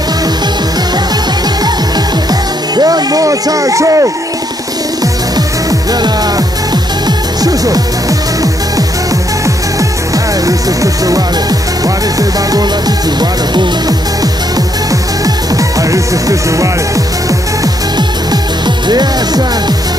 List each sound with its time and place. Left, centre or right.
2.7 s speech: right
5.7 s music: right
9.8 s music: right
11.8 s speech: right
14.9 s music: right
18.9 s speech: right